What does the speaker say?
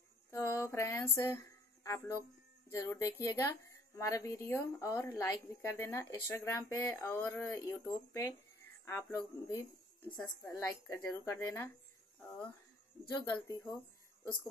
तो फ्रेंड्स, आप लोग ज़रूर देखिएगा हमारा वीडियो और लाइक भी कर देना। इंस्टाग्राम पे और यूट्यूब पे आप लोग भी सब्सक्राइब लाइक ज़रूर कर देना और जो गलती हो उसको।